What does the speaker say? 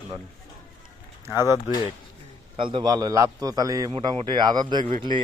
হাজার দুয়েক, তাহলে তো ভালো লাভ তো। তাহলে মোটামুটি হাজার দুয়েক বিকলি।